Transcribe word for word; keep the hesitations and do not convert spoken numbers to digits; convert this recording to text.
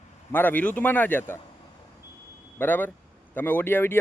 મારા વિરુદ્ધમાં ના જતા, બરાબર? તમે ઓડિયા વિડિયા.